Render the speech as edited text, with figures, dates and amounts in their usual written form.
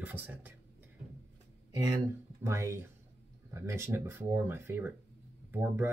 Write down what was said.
Beautiful scent. And I mentioned it before, my favorite boar brush.